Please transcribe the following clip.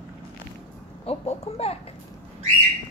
Oh, welcome back.